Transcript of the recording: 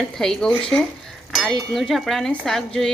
થઈ ગયું છે. આ રીતનું જ આપણાને શાક જોઈએ.